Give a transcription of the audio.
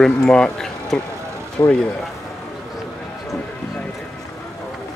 Mark III there.